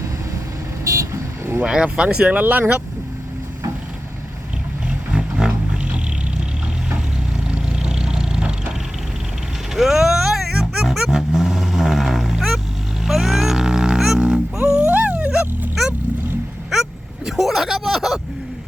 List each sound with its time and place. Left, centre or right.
0.9 s vehicle: right
1.6 s speech: centre
2.4 s speech: right
5.1 s roaring cats: centre
7.5 s vehicle: centre
9.7 s music: centre
11.3 s vehicle: centre
13.1 s music: centre
14.6 s music: right
17.2 s speech: centre